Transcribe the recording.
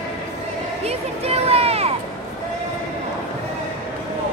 You can do it!